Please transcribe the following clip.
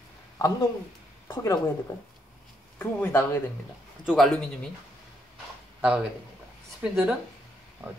암놈 턱이라고 해야 될까요? 그 부분이 나가게 됩니다. 그쪽 알루미늄이 나가게 됩니다. 스핀들은